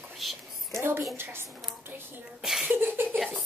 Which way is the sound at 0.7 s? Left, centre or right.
Right.